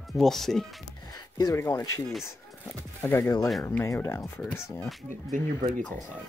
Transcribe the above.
We'll see. He's already going to cheese. I got to get a layer of mayo down first, yeah. Then your bread gets all soggy.